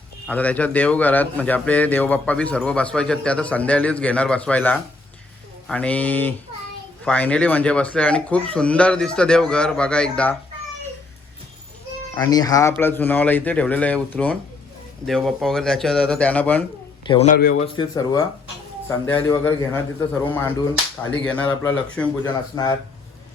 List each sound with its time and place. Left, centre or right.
0.3 s a man's voice: centre
12.1 s a man's voice: centre
17.1 s speech: centre
21.0 s a man's voice: centre